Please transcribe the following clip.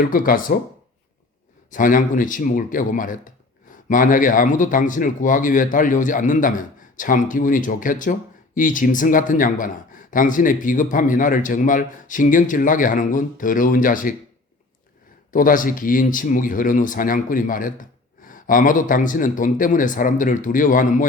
것 같소? 사냥꾼이 침묵을 깨고 말했다. 만약에 아무도 당신을 구하기 위해 달려오지 않는다면 참 기분이 좋겠죠? 이 짐승 같은 양반아, 당신의 비급함이 나를 정말 신경질 나게 하는군. 더러운 자식. 또다시 긴 침묵이 흐른 후 사냥꾼이 말했다. 아마도 당신은 돈 때문에 사람들을 두려워하는